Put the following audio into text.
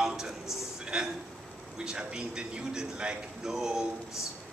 Mountains, which are being denuded like no.